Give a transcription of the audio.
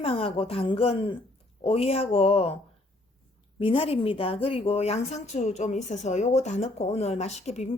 피망하고 당근, 오이하고 미나리입니다. 그리고 양상추 좀 있어서 요거 다 넣고 오늘 맛있게.